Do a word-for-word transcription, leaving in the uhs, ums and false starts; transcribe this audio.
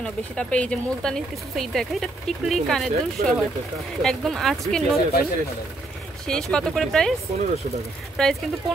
বেশি। তারপরে এই যে মুলতানি কিছু সেই দেখা, এটা টিকলি কানের দুল সহ একদম আজকে নতুন শেষ। কত করে প্রাইস? পনেরোশো টাকা। প্রাইস কিন্তু।